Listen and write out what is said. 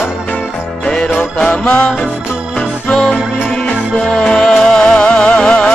pero jamás tu sonrisa.